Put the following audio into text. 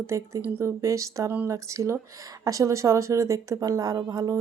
দেখতে কিন্তু বেশ দারুণ লাগছিল। আসলে সরাসরি দেখতে পারলে আরো ভালো।